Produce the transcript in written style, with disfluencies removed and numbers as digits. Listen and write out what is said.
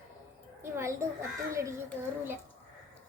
ഈ വലുത് പറ്റൂലടിക്ക് കേറൂല.